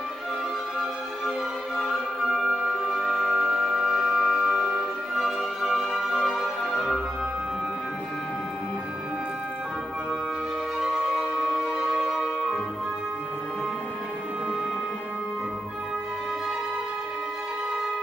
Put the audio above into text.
(no speech)